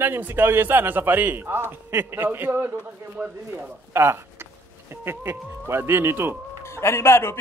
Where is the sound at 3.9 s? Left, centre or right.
Right.